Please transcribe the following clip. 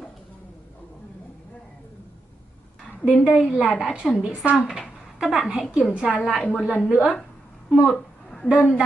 Đến đây là đã chuẩn bị xong. Các bạn hãy kiểm tra lại một lần nữa. 1. Đơn.